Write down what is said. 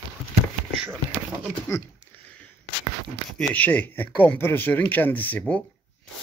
Şöyle yapalım. Kompresörün kendisi bu.